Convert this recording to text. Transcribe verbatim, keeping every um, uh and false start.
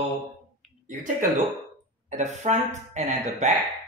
So you take a look at the front and at the back.